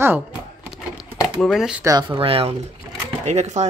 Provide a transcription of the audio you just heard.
Oh, moving the stuff around. Maybe I can find.